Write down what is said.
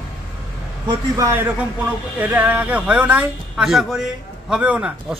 ক্ষতি বা এরকম কোনো এর আগে হয়ও নাই, আশা করি হবেও না।